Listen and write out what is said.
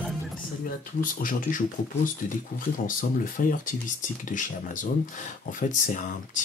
Salut à tous, aujourd'hui je vous propose de découvrir ensemble le Fire TV Stick de chez Amazon. En fait, c'est un petit